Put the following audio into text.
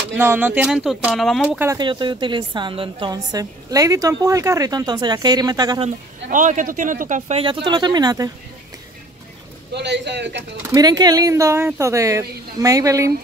No, no tienen tu tono. Vamos a buscar la que yo estoy utilizando entonces. Lady, tú empuja el carrito entonces, ya que Iri me está agarrando. Oh, es que tú tienes tu café. Ya tú te lo terminaste. Miren qué lindo esto de Maybelline.